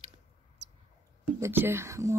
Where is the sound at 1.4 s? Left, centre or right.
Centre.